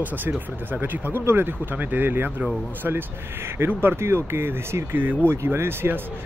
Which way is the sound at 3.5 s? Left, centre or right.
Right.